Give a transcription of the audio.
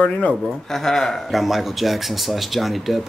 Already know, bro. Got Michael Jackson slash Johnny Depp.